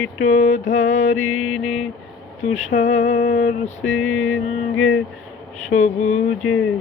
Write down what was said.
কিরীটধারিণী তুষার শৃঙ্গে সবুজে।